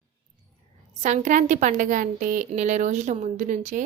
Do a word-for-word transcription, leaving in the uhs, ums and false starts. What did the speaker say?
సంక్రాంతి పండుగ అంటే నెల రోజుల ముందు నుంచే.